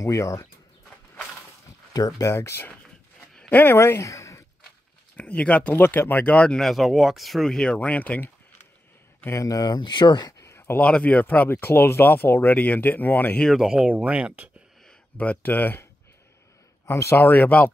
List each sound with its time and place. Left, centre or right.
0.0 s speech: left
2.0 s speech: left
2.2 s speech: left
5.1 s speech: centre
6.6 s speech: centre
7.5 s speech: centre
9.3 s speech: left
9.6 s speech: left
10.4 s a sound: left
10.8 s speech: centre
13.6 s speech: centre
13.8 s speech: centre
15.1 s speech: left
17.2 s speech: left